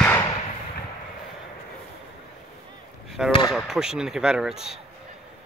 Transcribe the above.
Federals are pushing in the Confederates.